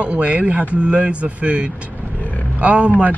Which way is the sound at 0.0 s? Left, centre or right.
Right.